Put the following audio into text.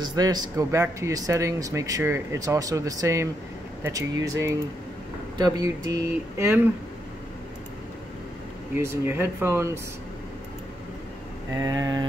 This, go back to your settings, make sure it's also the same that you're using WDM, using your headphones, and